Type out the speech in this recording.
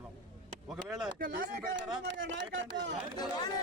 ఒకవేళ కేసులు పెడతారా? పెట్టండి.